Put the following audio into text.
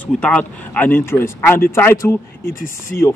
Without an interest. And the title, it is C of.